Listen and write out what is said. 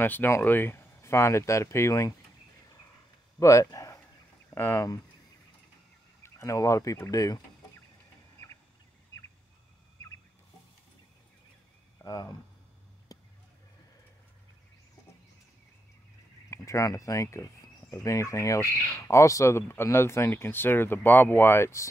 Don't really find it that appealing, but I know a lot of people do. I'm trying to think of anything else. Also, another thing to consider, the bobwhites.